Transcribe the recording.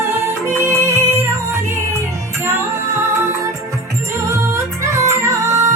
মেরালে আর জ্যোৎস্না।